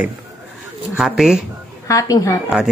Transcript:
Happy? Happy, happy.